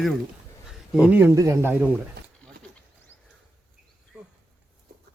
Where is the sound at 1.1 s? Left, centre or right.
Right.